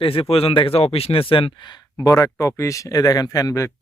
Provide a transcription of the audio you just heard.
AC প্রয়োজন, দেখা যাচ্ছে অফিস নিয়েছেন, বড় একটা অফিস, এই দেখেন ফ্যান ব্লেড।